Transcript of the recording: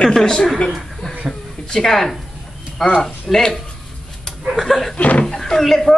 Sikan. Oh, left. Ito left.